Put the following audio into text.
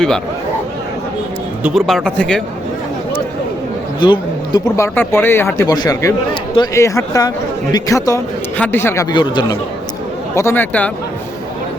রবিবার দুপুর 12টা থেকে দুপুর 12টার পরে এই হাটটি বসে আর কি। তো এই হাটটা বিখ্যাত হাড্ডিসার গাভী গরুর জন্য। প্রথমে একটা